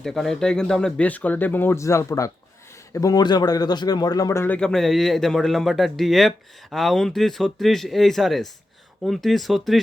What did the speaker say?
কারণ এটাই কিন্তু আপনার বেস্ট কোয়ালিটি এবং অরিজিনাল প্রোডাক্ট। এটা দর্শকের মডেল নাম্বারটা হলো কি আপনার এই মডেল নাম্বারটা DF 2936 HRS 2936।